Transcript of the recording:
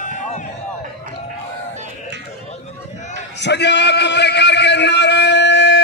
سڄا ہتھ اتے کر کے نعرۂ۔